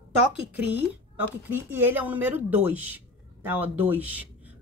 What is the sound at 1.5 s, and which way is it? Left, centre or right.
A woman's voice, centre.